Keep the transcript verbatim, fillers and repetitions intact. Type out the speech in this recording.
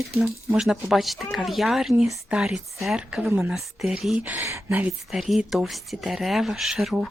Можна побачити кав'ярні, старі церкви, монастирі, навіть старі товсті дерева широкі.